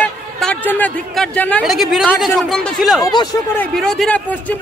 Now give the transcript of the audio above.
তার জন্য ধিক্কার জানাই। এটা কি বিরোধীদের চক্রান্ত ছিল? অবশ্য করে বিরোধীরা পশ্চিম।